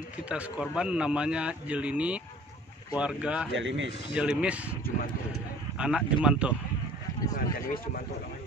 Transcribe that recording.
Identitas korban namanya Jelini, warga Jelimis, Jumanto, anak Jumanto. Jelimis Jumanto.